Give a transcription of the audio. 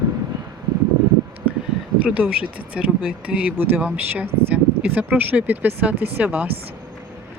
Продовжуйте це робити, і буде вам щастя. І запрошую підписатися вас.